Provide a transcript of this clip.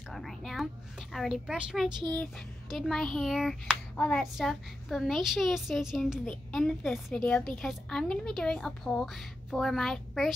On right now. I already brushed my teeth, did my hair, all that stuff, but make sure you stay tuned to the end of this video because I'm going to be doing a poll for my first